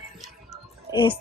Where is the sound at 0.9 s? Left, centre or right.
Centre.